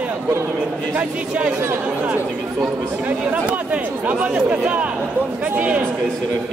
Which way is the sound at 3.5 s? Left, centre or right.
Right.